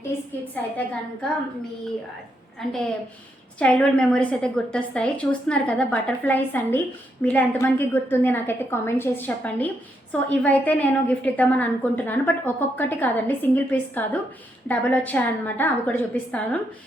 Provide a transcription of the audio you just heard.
90s kids అయితే కనుక మీ అంటే చైల్డ్హుడ్ మెమొరీస్ అయితే గుర్తొస్తాయి. చూస్తున్నారు కదా బటర్ఫ్లైస్ అండి. మీలో ఎంతమందికి గుర్తుంది నాకైతే కామెంట్ చేసి చెప్పండి. సో ఇవైతే నేను గిఫ్ట్ ఇద్దామని అనుకుంటున్నాను. బట్ ఒక్కొక్కటి కాదండి, సింగిల్ పీస్ కాదు, డబల్ వచ్చాయన్నమాట. అవి కూడా చూపిస్తాను.